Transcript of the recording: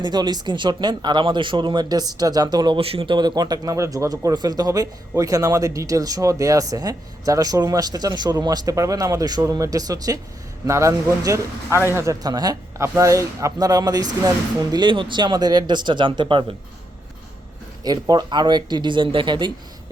নিতে হলে স্ক্রিনশট নেন। আর আমাদের শোরুম অ্যাড্রেসটা জানতে হলে অবশ্যই কিন্তু আমাদের কন্ট্যাক্ট নাম্বারে যোগাযোগ করে ফেলতে হবে, ওইখানে আমাদের ডিটেলস সহ দেওয়া আছে। হ্যাঁ, যারা শোরুমে আসতে চান শোরুমে আসতে পারবেন। আমাদের শোরুম অ্যাড্রেস হচ্ছে নারায়ণগঞ্জের 2500 থানা। হ্যাঁ, আপনারা আমাদের স্ক্রিনে ফোন দিলেই হচ্ছে আমাদের অ্যাড্রেসটা জানতে পারবেন। এরপর আরও একটি ডিজাইন দেখাই দিই।